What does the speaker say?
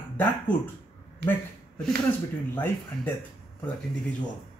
That could make the difference between life and death for that individual.